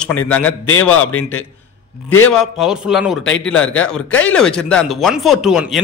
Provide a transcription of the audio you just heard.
பண்ணியிருந்தாங்க தேவா அப்படின்ட்டு. தேவா பவர்ஃபுல்லான ஒரு டைட்டிலாக இருக்க அவர் கையில் வச்சிருந்த அந்த 1421.